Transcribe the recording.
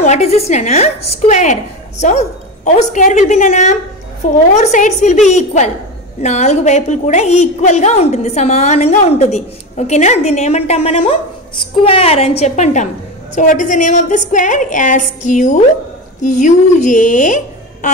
What is this నానా? Square. So how square will be నానా? Four sides will be equal. నాలుగు వైపులు కూడా ఈక్వల్గా ఉంటుంది, సమానంగా ఉంటుంది. ఓకేనా? దీన్ని ఏమంటాం మనము? స్క్వేర్ అని చెప్పి అంటాం. So what is the name of the square? SQUARE.